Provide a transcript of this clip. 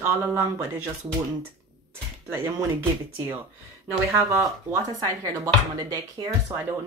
All along, but they just wouldn't, like, they want to give it to you. Now we have a water sign here at the bottom of the deck here, so I don't